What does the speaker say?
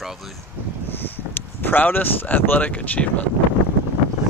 Probably. Proudest athletic achievement?